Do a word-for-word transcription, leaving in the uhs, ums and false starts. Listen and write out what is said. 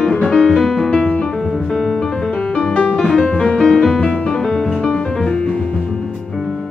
(no speech)